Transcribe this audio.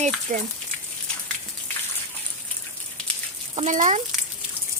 Ettim. Come lan.